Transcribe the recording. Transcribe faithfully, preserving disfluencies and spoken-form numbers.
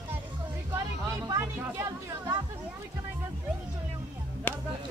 Grigore, că iei banii, cheltui odată să spui că n-ai găsit nicio leunie. Dar dacă